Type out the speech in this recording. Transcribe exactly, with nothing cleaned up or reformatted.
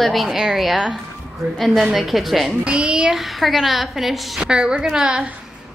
Living area, and then the kitchen. We are gonna finish, or we're gonna